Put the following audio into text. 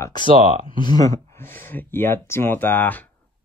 くそ。やっちもうた。